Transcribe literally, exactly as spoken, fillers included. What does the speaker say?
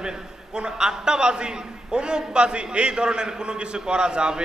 কোন আটটা বাজি, অমুক বাজি, এই ধরনের কোনো কিছু করা যাবে।